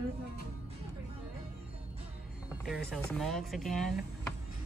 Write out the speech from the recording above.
There's those mugs again.